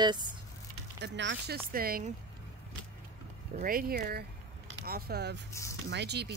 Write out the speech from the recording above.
This obnoxious thing right here off of my Jeepy